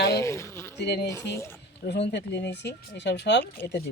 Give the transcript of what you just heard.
চিড়ে নিয়েছি, রসুন থেতলে নিয়েছি, এসব সব এতে দিব।